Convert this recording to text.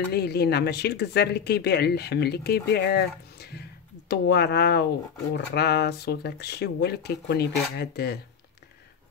لينا، ماشي الجزار اللي كيبيع اللحم، اللي كيبيع الدواره والراس وداك الشيء هو اللي كيكون يبيع هاد.